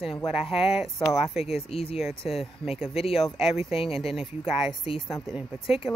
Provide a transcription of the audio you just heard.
And what I had, so I figure it's easier to make a video of everything, and then if you guys see something in particular